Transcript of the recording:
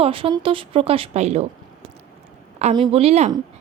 অসন্তোষ প্রকাশ পাইল। আমি বলিলাম,